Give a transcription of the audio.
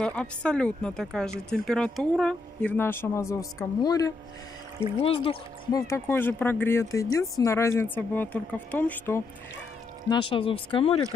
Абсолютно такая же температура и в нашем Азовском море, и воздух был такой же прогретый. Единственная разница была только в том, что наше Азовское море,